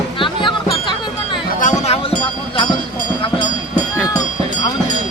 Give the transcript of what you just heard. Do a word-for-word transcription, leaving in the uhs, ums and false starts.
আমি এখন খরচা করবো না। আমাদের।